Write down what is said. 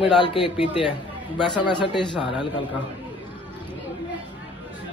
में डाल के पीते हैं, वैसा वैसा टेस्ट आ रहा है हल्का हल्का।